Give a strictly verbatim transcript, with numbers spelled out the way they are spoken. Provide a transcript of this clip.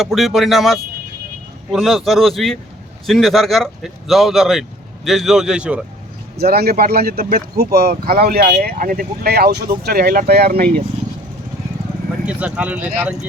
पुढील परिणामास पूर्ण सर्वस्वी शिंदे सरकार जबाबदार राहील. जय जिजाऊ, जय शिवराय. जरांगे पाटलांची तब्येत खूप अ, खालावली आहे आणि ते कुठल्याही औषध उपचार घ्यायला तयार नाही आहेत. नक्कीच खालवले, कारण की.